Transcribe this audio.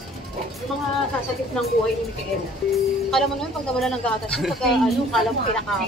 Yung mga sasagip ng buhay ni Micaela. Kala mo naman pag nawala ng gatas yun, pagka ano, kala mo kinakain.